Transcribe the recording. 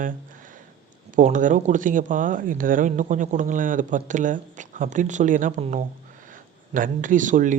போன தடவை கொடுத்தீங்கப்பா, இந்த தடவை இன்னும் கொஞ்சம் கொடுங்களேன், அது பத்தலை அப்படின்னு சொல்லி என்ன பண்ணணும்? நன்றி சொல்லி.